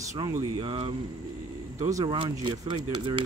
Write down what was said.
Strongly, those around you, I feel like there